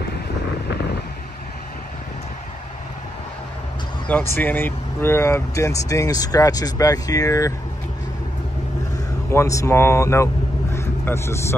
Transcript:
Don't see any dents, dings, scratches back here. One small, nope, that's just